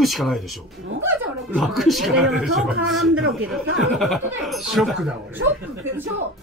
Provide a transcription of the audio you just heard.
しかないでしょ。お母ちゃんは楽しかないでしょ。そう変わらんだろうけどさ。ショックだ俺。ショックでしょ。